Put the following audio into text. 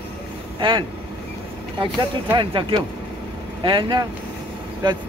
And except two times the and the.